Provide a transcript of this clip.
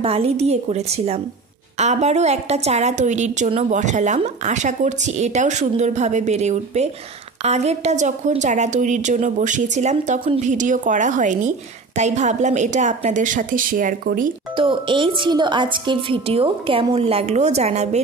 বালি দিয়ে করেছিলাম। আবারও একটা চারা তৈরির জন্য বসালাম, আশা করছি এটাও সুন্দরভাবে বেড়ে উঠবে। আগেরটা যখন চারা তৈরির জন্য বসিয়েছিলাম তখন ভিডিও করা হয়নি, তাই ভাবলাম এটা আপনাদের সাথে শেয়ার করি। তো এই ছিল আজকের ভিডিও, কেমন লাগলো জানাবেন।